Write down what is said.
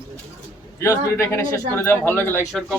Viewers, ভিডিওটা এখানে শেষ করে দিলাম। ভালো লাগে লাইক, শেয়ার।